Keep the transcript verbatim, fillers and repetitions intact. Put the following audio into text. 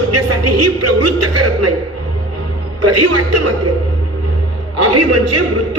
शोधण्यासाठीही प्रवृत्त करत नाही. कधी वाटतं मात्र आम्ही म्हणजे मृत्यू.